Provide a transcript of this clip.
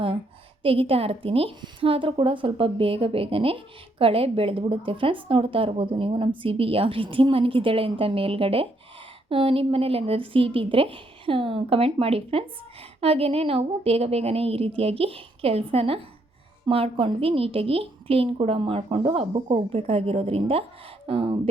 ತೆಗಿತಾ ಇರ್ತೀನಿ. ಆದರೂ ಕೂಡ ಸ್ವಲ್ಪ ಬೇಗ ಬೇಗನೆ ಕಳೆ ಬೆಳೆದ್ಬಿಡುತ್ತೆ ಫ್ರೆಂಡ್ಸ್. ನೋಡ್ತಾ ಇರ್ಬೋದು ನೀವು ನಮ್ಮ ಸಿಬಿ ಯಾವ ರೀತಿ ಮನಗಿದ್ದಾಳೆ ಅಂತ ಮೇಲ್ಗಡೆ. ನಿಮ್ಮ ಮನೇಲಿ ಏನಾದರೂ ಸಿಬಿ ಇದ್ದರೆ ಕಮೆಂಟ್ ಮಾಡಿ ಫ್ರೆಂಡ್ಸ್. ಹಾಗೆಯೇ ನಾವು ಬೇಗ ಬೇಗನೆ ಈ ರೀತಿಯಾಗಿ ಕೆಲಸನ ಮಾಡ್ಕೊಂಡ್ವಿ, ನೀಟಾಗಿ ಕ್ಲೀನ್ ಕೂಡ ಮಾಡಿಕೊಂಡು ಹಬ್ಬಕ್ಕೆ ಹೋಗಬೇಕಾಗಿರೋದ್ರಿಂದ.